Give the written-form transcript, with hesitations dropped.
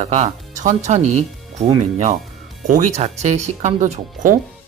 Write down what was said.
천천히 구우면요, 고기 자체의 식감도 좋고.